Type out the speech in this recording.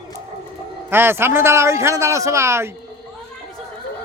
হ্যাঁ, সামনে দাঁড়াও, এইখানে দাঁড়াও সবাই।